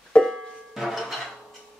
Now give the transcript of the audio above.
(no speech)